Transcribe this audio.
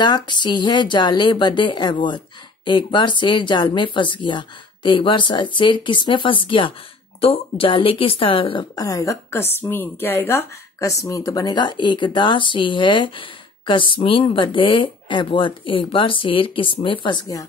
सिंह जाले बदे एबवत, एक बार शेर जाल में फंस गया। तो एक बार शेर किस में फंस गया? तो जाले के स्थान पर आएगा कस्मीन। क्या आएगा? कस्मीन। तो बनेगा एकदा सिंह कस्मीन बदे एबवत, एक बार शेर किसमें फंस गया।